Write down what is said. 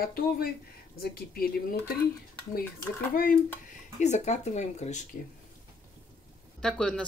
Готовы, закипели внутри. Мы их закрываем и закатываем крышки. Такой у нас.